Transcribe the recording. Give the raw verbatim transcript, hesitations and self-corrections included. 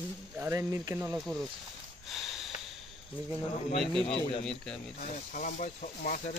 আরে মিরকে নলা করস। মিরকে মিরকা মিরকা মিরকা। সালাম ভাই মাছের।